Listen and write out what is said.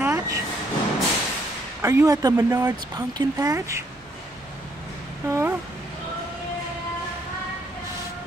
Patch? Are you at the Menards Pumpkin Patch? Huh?